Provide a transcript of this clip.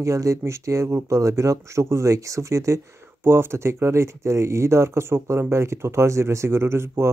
Elde etmiş. Diğer gruplarda 1.69 ve 2.07. Bu hafta tekrar reytingleri iyiydi arka sokakların, belki total zirvesi görürüz bu.